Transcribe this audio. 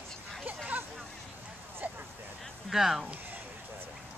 Go.